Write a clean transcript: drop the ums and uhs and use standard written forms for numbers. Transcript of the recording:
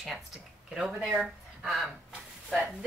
Chance to get over there. But